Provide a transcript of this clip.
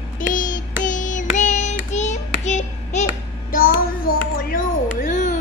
D D L G G.